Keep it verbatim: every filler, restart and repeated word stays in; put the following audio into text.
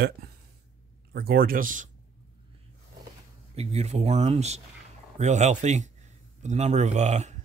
Are gorgeous. Big, beautiful worms. Real healthy. But the number of uh,